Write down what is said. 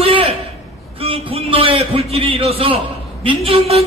그 분노의 불길이 일어서 민중봉.